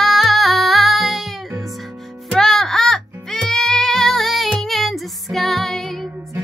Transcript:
From a feeling in disguise.